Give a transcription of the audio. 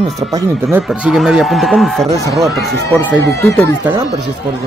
Nuestra página internet persiguemedia.com, nuestras redes @persisports, Facebook, Twitter, Instagram, PercySports.